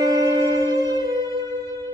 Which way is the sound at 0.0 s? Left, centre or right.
Centre.